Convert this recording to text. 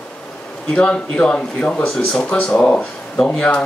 이런 것을 섞어서 농양.